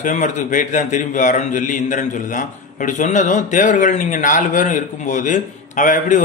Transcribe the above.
சுயம்பரத்துக்கு போயிட்டு தான் திரும்பி வரோம்னு சொல்லி இந்திரன் சொல்லுதான். அப்படி சொன்னதும் தேவர்கள் நீங்கள் 4 பேரும் இருக்கும்போது அவள் எப்படி